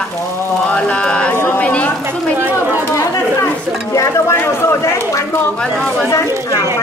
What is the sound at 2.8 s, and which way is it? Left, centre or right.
Speech, left.